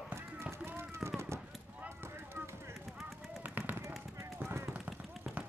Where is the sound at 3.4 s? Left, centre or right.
Right.